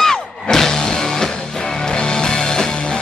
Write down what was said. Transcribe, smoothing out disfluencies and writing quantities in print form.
(no speech)